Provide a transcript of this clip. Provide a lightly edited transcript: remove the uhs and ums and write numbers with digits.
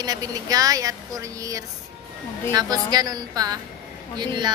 Na binigay at 4 years. O, diba? Tapos ganun pa. Yun lang.